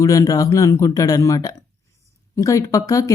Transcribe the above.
అని రాహుల్ అనుకుంటాడనమాట. ఇంకా ఇటుపక్క.